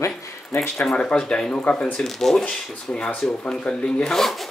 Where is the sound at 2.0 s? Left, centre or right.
Centre.